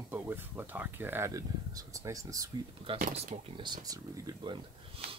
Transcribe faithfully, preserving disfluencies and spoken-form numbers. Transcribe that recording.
But with Latakia added. So it's nice and sweet, but got some smokiness. It's a really good blend.